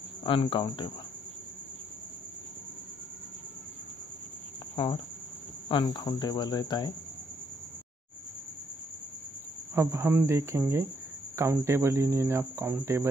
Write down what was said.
Uncountable और uncountable रहता है। अब हम देखेंगे countable union of countable.